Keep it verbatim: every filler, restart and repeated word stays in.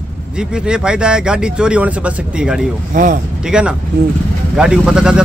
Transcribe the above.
GPS में ये फायदा है, गाड़ी चोरी होने से बच सकती है गाड़ी वो। हाँ। ठीक है ना, गाड़ी को पता चल।